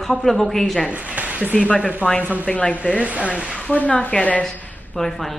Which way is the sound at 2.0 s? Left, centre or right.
Right.